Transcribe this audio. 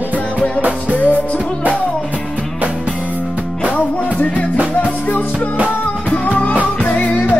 I went stay too long. I wondered if your love's still strong, oh, baby.